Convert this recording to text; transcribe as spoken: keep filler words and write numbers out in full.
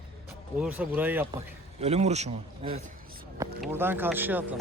Olursa burayı yapmak. Ölüm vuruşu mu? Evet. Buradan karşıya atlamak.